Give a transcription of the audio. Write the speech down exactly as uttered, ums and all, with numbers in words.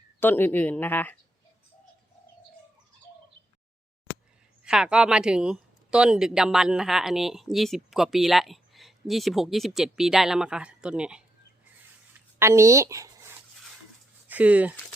ต้นอื่นๆนะคะ ค่ะก็มาถึงต้นดึกดำบรรพ์นะคะ อันนี้ยี่สิบกว่าปีแล้ว ยี่สิบหกยี่สิบเจ็ดปีได้แล้วมั้งคะต้นนี้ อันนี้ คือ